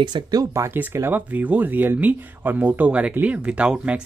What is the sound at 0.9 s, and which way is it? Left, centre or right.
Speech, right.